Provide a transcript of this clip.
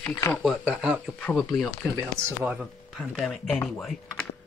If you can't work that out, you're probably not going to be able to survive a pandemic anyway.